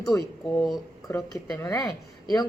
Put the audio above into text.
도 있고 그렇기 때문에 이런.